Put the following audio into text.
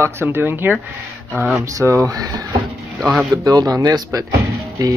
Box I'm doing here. So I'll have the build on this, but the